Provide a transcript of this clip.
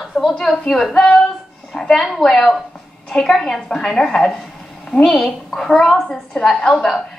So we'll do a few of those. Okay. Then we'll take our hands behind our head, knee crosses to that elbow.